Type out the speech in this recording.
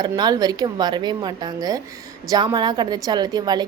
மறுநாள் வரைக்கும் வரவே மாட்டாங்க. ஜாமான்லாம் கிடந்துச்சு எல்லாத்தையும்.